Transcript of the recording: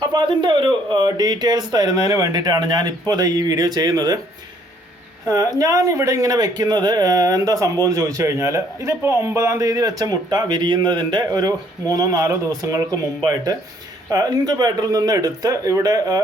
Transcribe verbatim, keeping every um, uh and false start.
അപ്പോൾ അതിൻ്റെ ഒരു ഡീറ്റെയിൽസ് തരുന്നതിന് വേണ്ടിയിട്ടാണ് ഞാനിപ്പോൾ ദേ ഈ വീഡിയോ ചെയ്യുന്നത്. ഞാനിവിടെ ഇങ്ങനെ വെക്കുന്നത് ആ, എന്താ സംഭവം എന്ന് ചോദിച്ചു കഴിഞ്ഞാൽ, ഇതിപ്പോൾ ഒമ്പതാം തീയതി വെച്ച മുട്ട വിരിയുന്നതിൻ്റെ ഒരു മൂന്നോ നാലോ ദിവസങ്ങൾക്ക് മുമ്പായിട്ട് ഇൻക്യുബേറ്ററിൽ നിന്ന് എടുത്ത് ഇവിടെ.